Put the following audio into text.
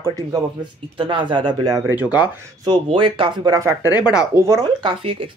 Team का performance इतना ज़्यादा बिलो एवरेज होगा। सो वो एक काफ़ी बड़ा फैक्टर है, बट ओवरऑल काफ़ी एक।